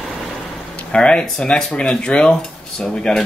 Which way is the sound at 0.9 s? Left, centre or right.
Centre.